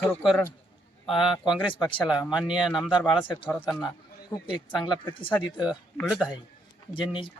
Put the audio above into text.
खरोखर काँग्रेस पक्षाला माननीय नामदार बाळासाहेब थोरातांना खूप एक चांगला प्रतिसाद इथं मिळत आहे, ज्यांनी.